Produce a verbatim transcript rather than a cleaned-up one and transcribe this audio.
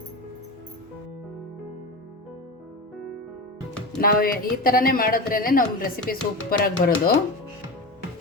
ನಾವು ಈ ಥರನೇ ಮಾಡಿದ್ರೇ ನಮ್ಮ ರೆಸಿಪಿ ಸೂಪರಾಗಿ ಬರೋದು.